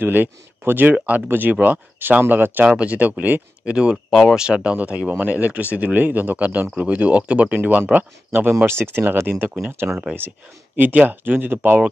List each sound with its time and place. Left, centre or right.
0.0 s speech: right
2.6 s speech: right
3.7 s speech: centre
4.1 s speech: centre
4.4 s speech: centre
8.9 s speech: right
9.8 s speech: centre
10.8 s speech: right